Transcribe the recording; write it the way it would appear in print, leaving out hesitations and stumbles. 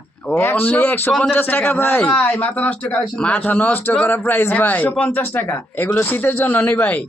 Only 150 টাকা ভাই। ভাই, মাথা নষ্ট কালেকশন। মাথা নষ্ট করা প্রাইস ভাই। 150 টাকা। এগুলো শীতের জন্য নেই ভাই।